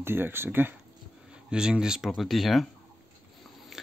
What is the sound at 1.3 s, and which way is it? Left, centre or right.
Speech, centre.